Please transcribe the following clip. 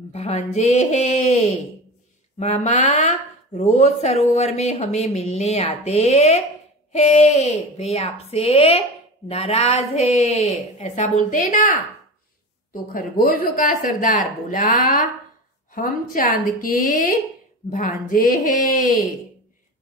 भांजे हैं। मामा रोज सरोवर में हमें मिलने आते हैं, वे आपसे नाराज है, ऐसा बोलते हैं ना। तो खरगोशों का सरदार बोला, हम चांद के भांजे हैं।